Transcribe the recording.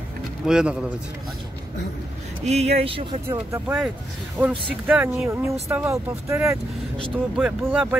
Ноян аға, давайте. И я еще хотела добавить, он всегда не уставал повторять, что была.